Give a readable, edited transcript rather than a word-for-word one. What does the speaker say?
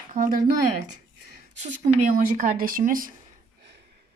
Kaldırdım, evet. Suskun bir emoji kardeşimiz.